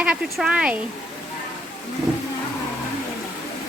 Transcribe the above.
Have to try.